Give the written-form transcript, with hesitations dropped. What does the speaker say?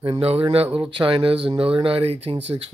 And no, they're not little Chinas, and no, they're not 18650.